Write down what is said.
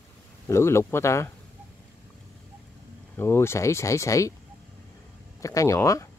Lưỡi lục quá ta. Ôi sảy sảy sảy. Chắc cá nhỏ.